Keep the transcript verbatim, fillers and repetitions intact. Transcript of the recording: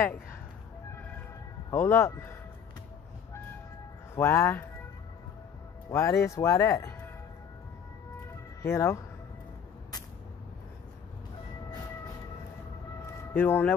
Hold up. Why? Why this? Why that? You know? You won't never.